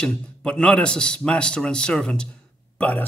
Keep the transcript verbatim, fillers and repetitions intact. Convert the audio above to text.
But not as a master and servant, but as